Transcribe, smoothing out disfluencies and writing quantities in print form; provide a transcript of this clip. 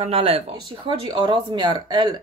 Na lewo. Jeśli chodzi o rozmiar L,